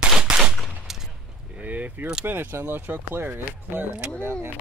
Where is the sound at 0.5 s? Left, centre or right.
Centre.